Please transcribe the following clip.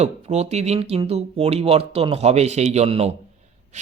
প্রতিদিন কিন্তু পরিবর্তন হবে সেই জন্য।